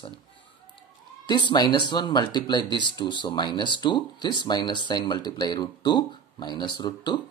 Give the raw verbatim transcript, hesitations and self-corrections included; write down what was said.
This minus one multiply this two, so minus two. This minus sign multiply root two, minus root two.